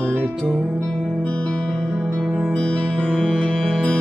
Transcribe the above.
तुम।